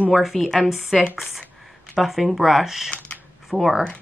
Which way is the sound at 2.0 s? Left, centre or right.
Centre.